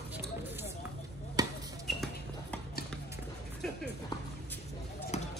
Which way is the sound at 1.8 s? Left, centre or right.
Centre.